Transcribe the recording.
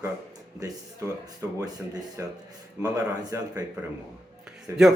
Десь 100, 180, Мала Рогозянка і Перемога. Це Дякую.